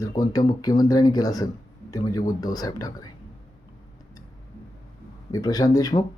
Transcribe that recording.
जर कोणत्या मुख्यमंत्र्यांनी केला असेल ते म्हणजे उद्धवसाहेब ठाकरे. मी प्रशांत देशमुख.